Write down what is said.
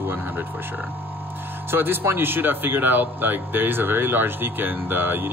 100 for sure. So at this point, you should have figured out like there is a very large leak and you